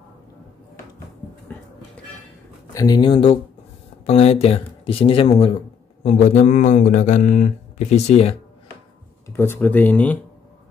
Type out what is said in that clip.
Dan ini untuk pengait ya. Di sini saya membuatnya menggunakan PVC ya. Dibuat seperti ini.